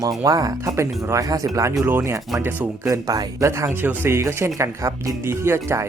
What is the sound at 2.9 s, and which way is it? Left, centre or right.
Speech, right.